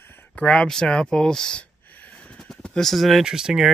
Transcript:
Grab samples. This is an interesting area.